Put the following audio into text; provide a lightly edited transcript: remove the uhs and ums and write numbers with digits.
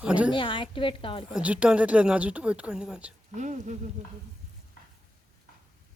ఇవన్నీ యాక్టివేట్ కావాలి కదా. జుట్టు అందట్లేదు, నా జుట్టు పెట్టుకోండి కొంచెం.